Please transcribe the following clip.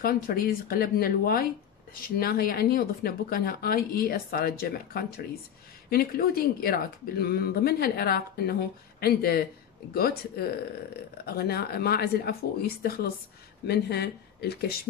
Countries قلبنا ال y شلناها يعني وضفنا بكانها ies، صارت جمع countries، including Iraq، من ضمنها العراق، انه عنده goat، اغناء ماعز العفو، ويستخلص منها الكشمير.